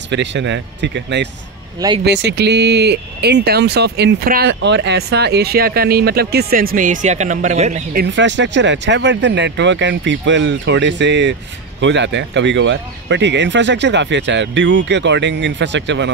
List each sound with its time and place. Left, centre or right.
0.1 s speech: right